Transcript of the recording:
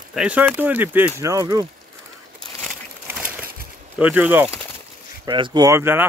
Tem sortura de peixe não, viu? Ô tiozão, parece que o homem tá na